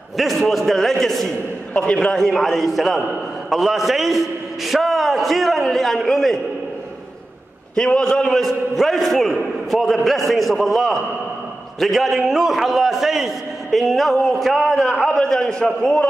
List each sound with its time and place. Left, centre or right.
0.2 s a man's voice: centre
1.8 s a man's voice: centre
2.1 s a man's voice: centre
7.7 s a man's voice: centre
15.0 s a man's voice: centre